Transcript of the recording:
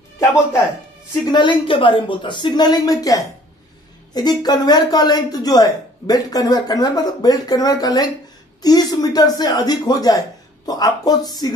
क्या बोलता है? सिग्नलिंग के बारे में बोलता है। सिग्नलिंग में क्या है, यदि कन्वेयर का लेंथ जो है, belt conveyor, conveyor मतलब बेल्ट कन्वेयर का लेंथ 30 मीटर से अधिक हो जाए तो आपको।